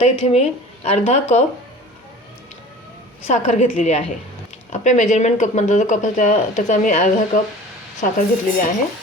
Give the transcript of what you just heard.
इथे मी अर्धा कप साखर घेतलेली आहे. आपल्या मेजरमेंट कपमधला जो कप आहे त्याचा मी अर्धा कप साखर घेतलेली आहे.